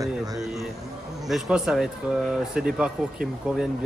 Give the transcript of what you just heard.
Mais je pense que ça va être, c'est des parcours qui me conviennent bien.